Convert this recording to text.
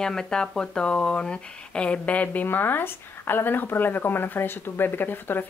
Μετά από τον baby μας, αλλά δεν έχω προλάβει ακόμα να εμφανίσω του baby κάποια φωτογραφία.